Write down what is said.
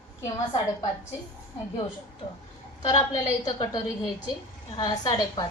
किंवा 5.5ची घेऊ शकतो. तर आपल्याला इथं कटोरी घ्यायची 5.5.